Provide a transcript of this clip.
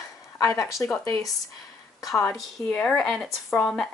I've actually got this card here and it's from